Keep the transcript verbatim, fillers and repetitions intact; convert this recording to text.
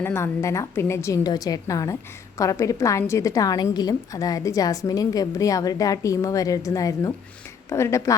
നന്ദന, പിന്നെ ജിൻഡോ ചേട്ടനാണ്. കുറേ പേര് പ്ലാൻ ചെയ്തിട്ടാണെങ്കിലും, അതായത് ജാസ്മിനും ഗബ്രി അവരുടെ ആ ടീം വരരുതെന്നായിരുന്നു. അപ്പോൾ അവരുടെ പ്ലാൻ.